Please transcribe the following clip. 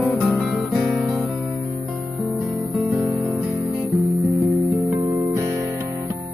(no speech)